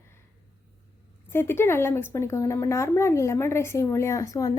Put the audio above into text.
சேர்த்துட்டு நல்லா மிக்ஸ் பண்ணிக்கோங்க. நம்ம நார்மலாக லெமன் ரைஸ் செய்வோம் இல்லையா, ஸோ அந்த